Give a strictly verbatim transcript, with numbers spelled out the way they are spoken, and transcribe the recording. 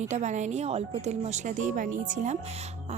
বানাইনি, অল্প তেল মশলা দিয়েই বানিয়েছিলাম।